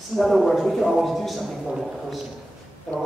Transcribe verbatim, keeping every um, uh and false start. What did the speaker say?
In other words, we can always do something for that person. But a